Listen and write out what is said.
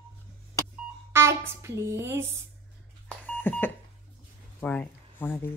Eggs, please. Right, one of these.